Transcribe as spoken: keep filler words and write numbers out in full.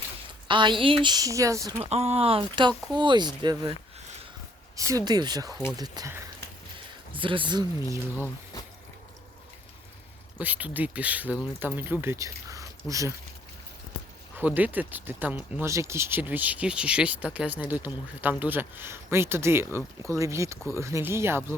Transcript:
А інші я зро... А, так ось де ви. Сюди вже ходите. Зрозуміло. Ось туди пішли, вони там люблять уже ходити туди, там, може, якісь черв'ячки чи щось таке знайдуть, тому що там дуже. Ми й туди, коли влітку гнилі яблука.